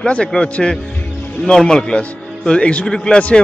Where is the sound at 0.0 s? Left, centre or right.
Centre.